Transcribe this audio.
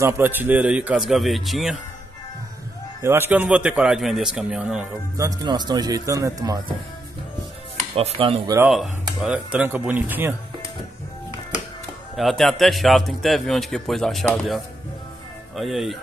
Uma prateleira aí com as gavetinhas. Eu acho que eu não vou ter coragem de vender esse caminhão, não. Tanto que nós estamos ajeitando, né, Tomate? Pra ficar no grau, lá. Olha, tranca bonitinha. Ela tem até chave, tem que até ver onde que pôs a chave dela. Olha aí.